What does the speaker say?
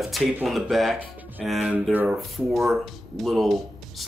Tape on the back, and there are four little